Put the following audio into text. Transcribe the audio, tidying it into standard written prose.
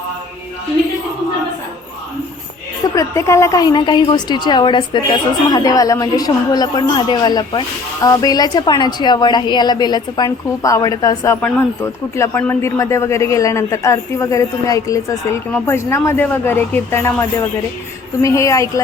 तर प्रत्येकाला काही ना काही गोष्टीची आवड असते. तसंच महादेवाला म्हणजे शंभूला पण, महादेवाला पण बेलाच्या पानाची आवड आहे. याला बेलाचं पान खूप आवडतं असं आपण म्हणतो. कुठल्या पण मंदिरमध्ये वगैरे गेल्यानंतर आरती वगैरे तुम्ही ऐकलेच असेल किंवा भजनामध्ये वगैरे, कीर्तनामध्ये वगैरे तुम्ही हे ऐकलं.